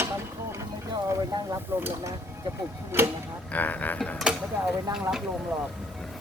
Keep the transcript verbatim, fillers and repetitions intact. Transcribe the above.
บ้านโคกไม่ใช่เอาไว้นั่งรับลมหรอกนะ จะปลูกทุเรียนนะครับ อ่าอ่าอ่า ไม่ได้เอาไว้นั่งรับลมหรอก